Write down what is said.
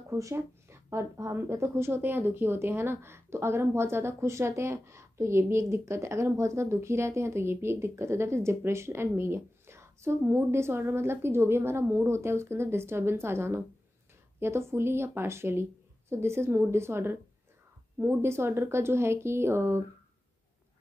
खुश हैं और हम या तो खुश होते हैं या दुखी होते हैं ना। तो अगर हम बहुत ज़्यादा खुश रहते हैं तो ये भी एक दिक्कत है, अगर हम बहुत ज़्यादा दुखी रहते हैं तो ये भी एक दिक्कत है। That is depression and mania. So mood disorder मतलब कि जो भी हमारा मूड होता है उसके अंदर डिस्टर्बेंस आ जाना, या तो फुली या partially. So this is mood disorder. Mood disorder का जो है कि।